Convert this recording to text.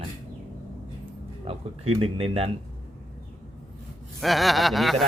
เราก็คือหนึ่งในนั้น อย่างนี้ก็ได้